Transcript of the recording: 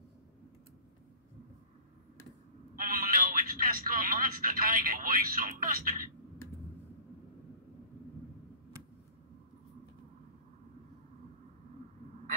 Oh no, it's Tesco Monster Tiger Waste Mustard.